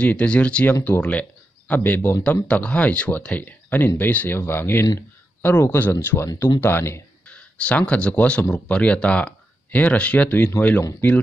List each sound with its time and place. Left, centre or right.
0.0 s speech: centre
2.4 s speech: centre
6.2 s speech: left
6.6 s speech: left
7.2 s speech: centre